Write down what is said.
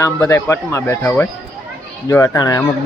આમ બધા પટમાં બેઠા હોય. જો અટાણે અમુક.